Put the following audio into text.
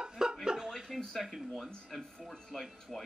Wait, no, I came second once and fourth like twice.